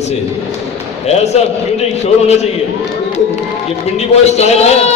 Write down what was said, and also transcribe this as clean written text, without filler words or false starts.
से ऐसा क्यों नहीं शोर होना चाहिए। ये पिंडी बॉय स्टाइल है।